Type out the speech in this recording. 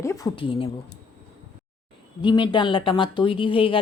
ফুটিয়ে নেব। ডিমের ডালনাটা আমার তৈরি হয়ে গেল।